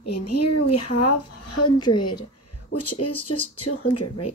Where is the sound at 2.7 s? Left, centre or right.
Left.